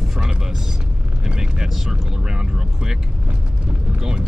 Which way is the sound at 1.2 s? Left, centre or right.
Centre.